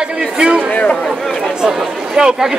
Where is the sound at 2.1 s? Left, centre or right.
Centre.